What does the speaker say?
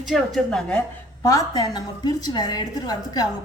வச்சுருந்தாங்க. பார்த்தேன், நம்ம பிரித்து வேற எடுத்துகிட்டு வரதுக்கு அவங்க.